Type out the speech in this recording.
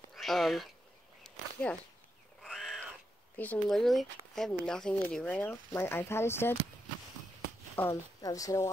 Yeah. Because I have nothing to do right now. My iPad is dead. I was gonna watch.